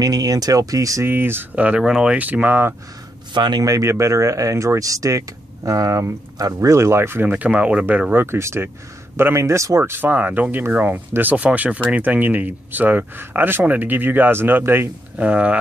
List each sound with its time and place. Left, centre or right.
0.0 s speech: right
1.0 s speech: right
1.5 s speech: centre
1.8 s speech: centre
2.1 s speech: right
3.3 s speech: right
3.6 s speech: right; by 7.8 s centre
8.1 s speech: right
15.1 s speech: centre